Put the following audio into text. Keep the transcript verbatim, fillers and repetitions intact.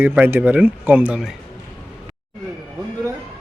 পাইতে পারেন কম দামে। বন্ধুরা।